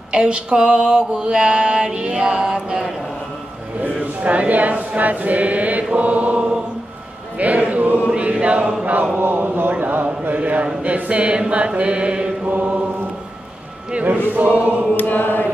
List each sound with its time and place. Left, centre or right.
0.1 s mantra: right
3.8 s choir: right
7.3 s music: right
8.0 s choir: right
9.2 s speech: right
9.8 s a sound: right
10.8 s mantra: right
12.4 s choir: right
14.3 s choir: right
15.0 s chant: left